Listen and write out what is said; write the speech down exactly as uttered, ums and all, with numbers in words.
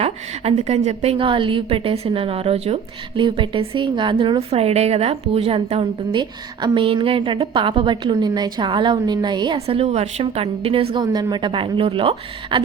అందుకని చెప్పి ఇంకా లీవ్ పెట్టేసినాను ఆ రోజు. లీవ్ పెట్టేసి ఇంకా అందులోనూ ఫ్రైడే కదా, పూజ అంతా ఉంటుంది. మెయిన్గా ఏంటంటే పాప బట్టలు ఉండిన్నాయి, చాలా ఉండిన్నాయి. అసలు వర్షం కంటిన్యూస్గా ఉందన్నమాట బెంగళూరులో. అది.